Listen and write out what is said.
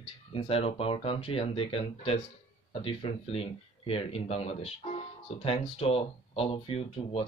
Inside of our country and they can test a different feeling here in Bangladesh. So thanks to all of you to watch.